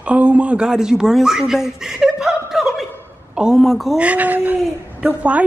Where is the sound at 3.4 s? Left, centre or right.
Centre.